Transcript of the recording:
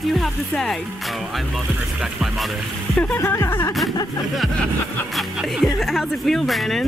Do you have to say? Oh, I love and respect my mother. How's it feel, Brandon?